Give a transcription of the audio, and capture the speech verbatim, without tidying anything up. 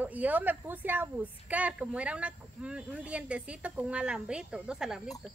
Yo me puse a buscar, como era una, un, un dientecito con un alambrito, dos alambritos.